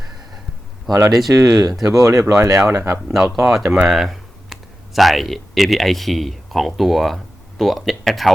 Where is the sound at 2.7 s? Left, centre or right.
Right.